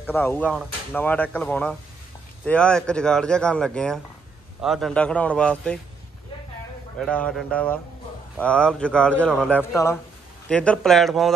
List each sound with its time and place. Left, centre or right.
0.0 s speech: centre
7.0 s speech: centre